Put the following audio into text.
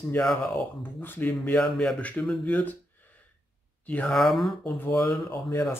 Jahre auch im Berufsleben mehr und mehr bestimmen wird, die haben und wollen auch mehr das